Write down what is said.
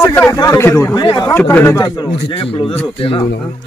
चुप कर। ये क्लोजर होते हैं ना।